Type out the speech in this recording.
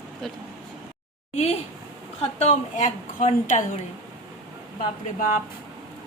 খতম 1 ঘন্টা ধরে, বাপরে বাপ।